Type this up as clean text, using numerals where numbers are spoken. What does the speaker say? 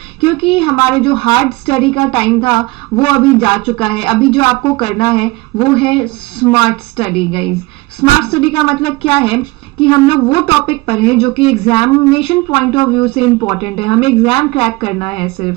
क्योंकि हमारे जो हार्ड स्टडी का टाइम था वो अभी जा चुका है। अभी जो आपको करना है वो है smart study guys. Smart study का मतलब क्या है कि हम लोग वो टॉपिक पढ़ें जो कि examination point of view से इंपॉर्टेंट है, हमें एग्जाम क्रैक करना है सिर्फ।